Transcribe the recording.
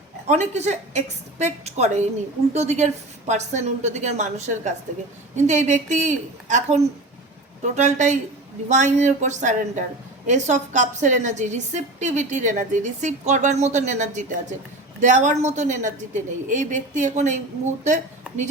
অনেক কিছু এক্সপেক্ট করে ইনি উল্টো দিকের পার্সন, উল্টো দিকের মানুষের কাছ থেকে। কিন্তু এই ব্যক্তি এখন টোটালটাই ডিভাইনের উপর surrender. S of কাপসের energy, রিসেপটিভিটির energy, receive করবার মতন এনার্জিতে আছে, দেওয়ার মতন এনার্জিতে নেই। এই ব্যক্তি এখন এই মুহূর্তে।